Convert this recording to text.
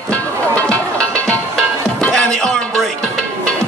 And the arm break.